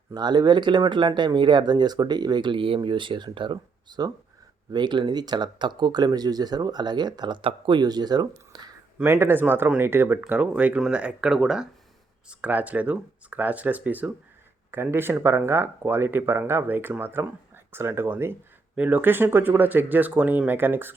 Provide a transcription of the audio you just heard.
4000 కిలోమీటర్లు అంటే మీరే అర్థం చేసుకోండి ఈ వెహికల్ ఏం యూజ్ చేసి ఉంటారు. సో వెహికల్ అనేది చాలా తక్కువ కిలోమీటర్స్ యూజ్ చేశారు, అలాగే చాలా తక్కువ యూజ్ చేశారు. మెయింటెనెన్స్ మాత్రం నీట్గా పెట్టుకున్నారు. వెహికల్ మీద ఎక్కడ కూడా స్క్రాచ్ లేదు, స్క్రాచ్లెస్ పీసు. కండిషన్ పరంగా, క్వాలిటీ పరంగా వెహికల్ మాత్రం ఎక్సలెంట్గా ఉంది. మీరు లొకేషన్కి వచ్చి కూడా చెక్ చేసుకొని మెకానిక్స్.